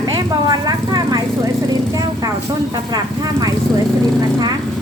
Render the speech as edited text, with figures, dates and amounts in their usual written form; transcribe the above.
แม่บวรรักผ้าไหมสวยสุรินทร์เจ้าเก่าต้นตำรับผ้าไหมสวยสุรินทร์นะคะ